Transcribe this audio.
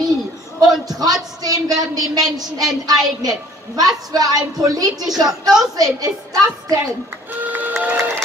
Und trotzdem werden die Menschen enteignet. Was für ein politischer Irrsinn ist das denn?